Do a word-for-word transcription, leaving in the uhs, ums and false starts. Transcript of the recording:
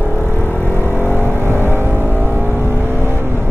(no speech)